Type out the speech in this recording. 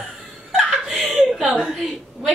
Calma. Como é